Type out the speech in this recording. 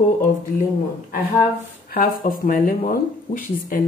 Of the lemon. I have half of my lemon, which is enough.